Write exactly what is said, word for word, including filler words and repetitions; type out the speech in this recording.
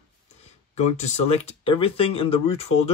Going to select everything in the root folder.